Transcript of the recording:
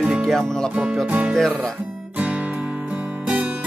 Quelli che amano la propria terra.